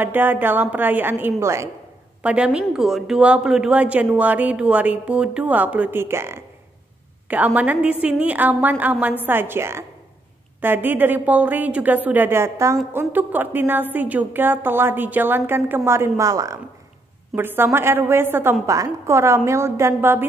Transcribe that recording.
Ada dalam perayaan Imlek pada Minggu 22 Januari 2023. Keamanan di sini aman-aman saja. Tadi dari Polri juga sudah datang untuk koordinasi juga telah dijalankan kemarin malam. Bersama RW setempat, Koramil dan Babi.